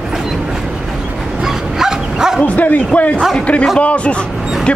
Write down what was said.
Os delinquentes e criminosos que